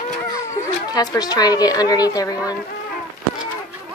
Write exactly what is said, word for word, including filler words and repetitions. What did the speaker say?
Casper's trying to get underneath everyone.